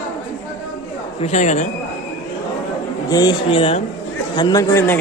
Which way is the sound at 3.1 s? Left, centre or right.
Centre.